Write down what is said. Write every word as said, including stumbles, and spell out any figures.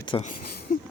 Та.